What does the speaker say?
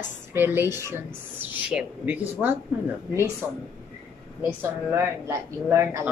Relationship. Because what, my love? Lesson. Lesson learned. Like you learn a